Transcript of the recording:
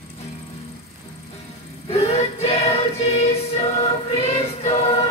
Gitel Jisu Kristo.